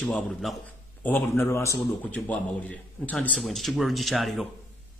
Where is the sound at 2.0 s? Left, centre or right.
Left.